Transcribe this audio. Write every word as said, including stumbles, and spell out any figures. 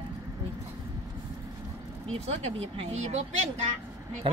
บีบสดกับบีบให้ บีบบ่เป็นกะ ให้